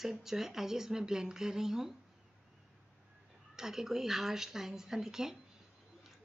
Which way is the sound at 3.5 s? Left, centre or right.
Centre.